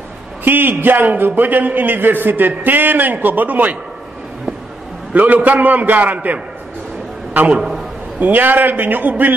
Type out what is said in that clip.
Kii jàng ba dem université, téye nañ ko ba du mooy loolu. Kan moo am garanteem? Amul. Ñaareel bi ñu ubbil.